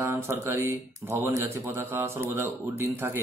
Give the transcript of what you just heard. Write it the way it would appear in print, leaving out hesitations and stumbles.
সরকারি ভবনে জাতীয় পতাকা সর্বদা উড্ডীন থাকে।